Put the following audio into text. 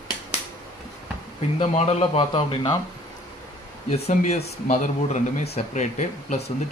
இப்போ இந்த மாடலில் பார்த்தோம் அப்படின்னா SMPS mother board ரெண்டுமே செப்பரேட்டு, ப்ளஸ் வந்து.